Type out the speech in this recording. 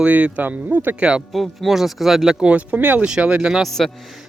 Там, ну таке, можна сказати, для когось по мелочі, але для нас це.